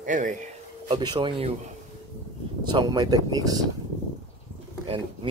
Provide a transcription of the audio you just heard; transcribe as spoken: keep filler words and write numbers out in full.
Anyway, I'll be showing you some of my techniques and me.